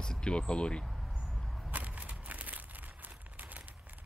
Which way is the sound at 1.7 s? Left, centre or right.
Right.